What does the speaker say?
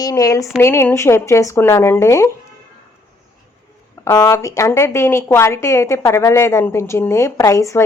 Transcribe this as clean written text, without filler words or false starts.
ఈ నెయిల్స్ని నేను షేప్ చేసుకున్నానండి. అంటే దీని క్వాలిటీ అయితే పర్వాలేదు అనిపించింది ప్రైస్.